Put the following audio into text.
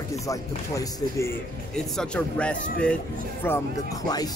Is like the place to be. It's such a respite from the crisis.